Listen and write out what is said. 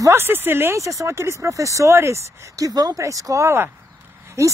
Vossa Excelência são aqueles professores que vão para a escola.